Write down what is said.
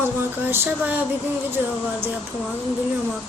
Arkadaşlar. Bayağı bir gün video vardı, yapamadım. Biliyorum.